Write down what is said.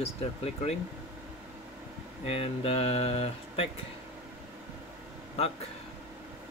Just flickering and tech buck.